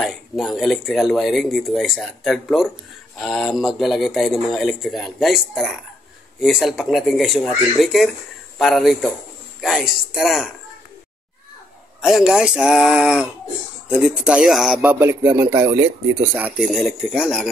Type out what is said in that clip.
Ng electrical wiring dito guys sa third floor. Maglalagay tayo ng mga electrical. Guys, tara. Isalpak natin guys yung ating breaker para rito. Guys, tara. Ayan guys, nandito tayo. Babalik naman tayo ulit dito sa ating electrical. Ang